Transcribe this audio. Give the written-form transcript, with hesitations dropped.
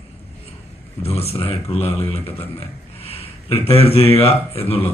ഉദ്യോഗസ്ഥരായിട്ടുള്ള ആളുകളൊക്കെ തന്നെ റിട്ടയർ ചെയ്യുക എന്നുള്ളത്.